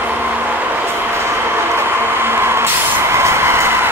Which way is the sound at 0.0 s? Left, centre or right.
Right.